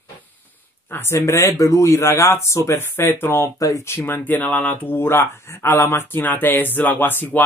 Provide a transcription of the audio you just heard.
Ah, sembrerebbe lui il ragazzo perfetto, no? Ci mantiene la natura, ha la macchina Tesla quasi.